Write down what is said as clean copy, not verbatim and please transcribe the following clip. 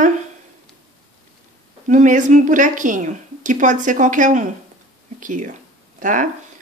No mesmo buraquinho, que pode ser qualquer um. Aqui, ó, tá?